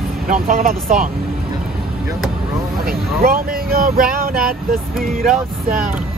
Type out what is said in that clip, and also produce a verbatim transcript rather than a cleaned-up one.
No, I'm talking about the song. Yep. Yep. Roaming, Okay. Roaming around at the speed of sound.